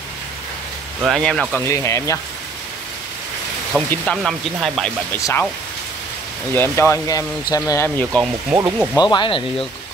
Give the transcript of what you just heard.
Rồi anh em nào cần liên hệ em nhé. 0985 927 776. Bây giờ em cho anh em xem, em vừa còn một mớ, đúng một mớ máy này thì.